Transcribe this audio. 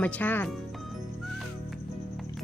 มชาติ